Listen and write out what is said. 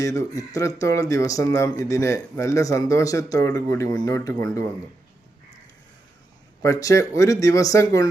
ചെയ്തു. ഇത്രത്തോളം ദിവസം നാം ഇതിനെ നല്ല സന്തോഷത്തോടു കൂടി മുന്നോട്ട് കൊണ്ടുവന്നു. പക്ഷേ ഒരു ദിവസം കൊണ്ട്.